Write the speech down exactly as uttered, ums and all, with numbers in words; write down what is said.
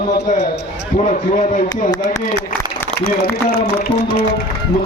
ಮಾತ್ರ ಪೂರ ಕ್ಲಿಯರ್ ಐತಿ. ಹಾಗಾಗಿ ಈ ಅಧಿಕಾರ ಮತ್ತೊಂದು.